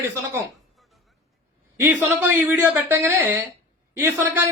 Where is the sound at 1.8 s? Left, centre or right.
Centre.